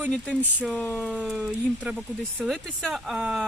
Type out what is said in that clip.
Тим, що їм треба кудись селитися, а